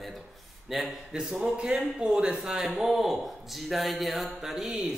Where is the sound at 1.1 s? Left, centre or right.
Centre.